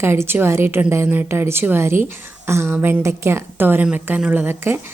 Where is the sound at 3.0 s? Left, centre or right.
Right.